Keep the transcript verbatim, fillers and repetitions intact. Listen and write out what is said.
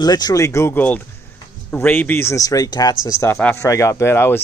Literally Googled rabies and stray cats and stuff after I got bit. I was